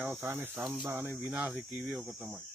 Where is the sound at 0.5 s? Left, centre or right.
Centre.